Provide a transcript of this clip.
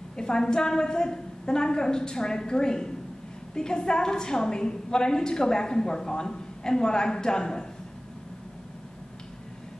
If I'm done with it, then I'm going to turn it green, because that'll tell me what I need to go back and work on and what I'm done with.